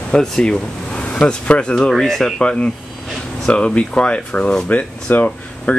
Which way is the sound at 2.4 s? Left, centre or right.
Left.